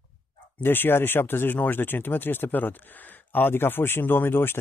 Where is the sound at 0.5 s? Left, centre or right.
Left.